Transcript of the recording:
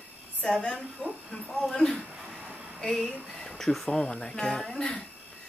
7, oop, I'm falling. 8. Don't you fall on that cat. 9.